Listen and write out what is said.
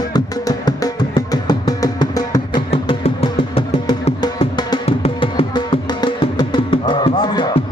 واہ۔